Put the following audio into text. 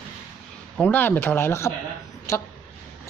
คงได้ไม่เท่าไหร่แล้วครับสัก